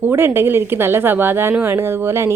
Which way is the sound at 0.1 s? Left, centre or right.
Right.